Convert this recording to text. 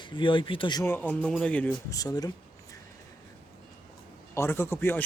VIP taşıma anlamına geliyor sanırım. Arka kapıyı aç.